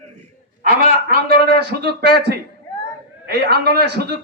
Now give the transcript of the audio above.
আমরা আন্দোলনের সুযোগ পেয়েছি। এই আন্দোলনের সুযোগ।